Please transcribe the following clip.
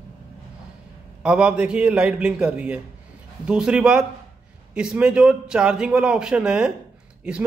अब आप देखिए ये लाइट ब्लिंक कर रही है। दूसरी बात, इसमें जो चार्जिंग वाला ऑप्शन है, इसमें।